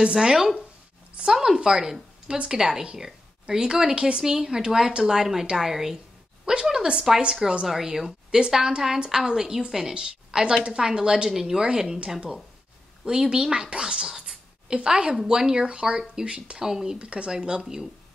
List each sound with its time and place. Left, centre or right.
0.0 s a woman's voice: centre